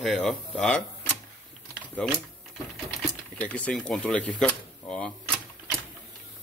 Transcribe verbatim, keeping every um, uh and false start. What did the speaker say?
Ré, ó, tá? Então, é que aqui sem o controle aqui fica, ó.